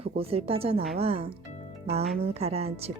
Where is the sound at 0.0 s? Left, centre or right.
Right.